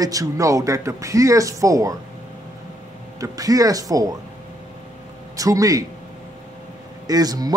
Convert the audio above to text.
Let you know that the PS4, to me, is